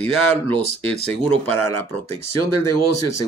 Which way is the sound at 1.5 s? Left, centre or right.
Left.